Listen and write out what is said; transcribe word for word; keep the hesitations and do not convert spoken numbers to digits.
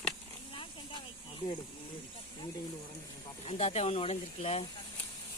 அப்படியே எடு. எங்கிட்ட எங்கிட்ட உடஞ்சிருக்கும் பார்த்து. அந்த அத்தை ஒன்று உடஞ்சிருக்குல.